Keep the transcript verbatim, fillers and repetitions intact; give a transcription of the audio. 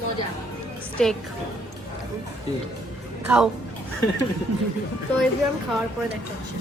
Stake খাও। তো everyone, খাওয়ার পরে দেখা হচ্ছে।